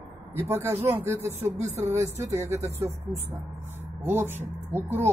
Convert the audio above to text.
И покажу вам, как это все быстро растет и как это все вкусно. В общем, укроп.